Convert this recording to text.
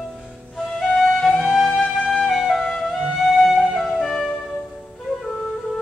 (no speech)